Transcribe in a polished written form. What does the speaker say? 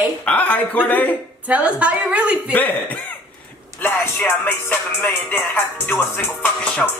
All right, Cordae. Tell us how you really feel. Bet. Last year I made 7 million, didn't have to do a single fucking show.